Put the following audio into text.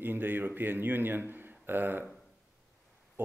In the European Union.